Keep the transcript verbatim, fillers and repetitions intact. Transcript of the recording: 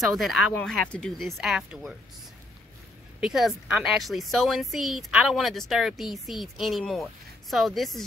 So that I won't have to do this afterwards. Because I'm actually sowing seeds. I don't want to disturb these seeds anymore. So this is